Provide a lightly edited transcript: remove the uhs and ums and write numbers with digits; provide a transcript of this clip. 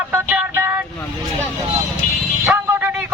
Chairman, সাংগঠনিক।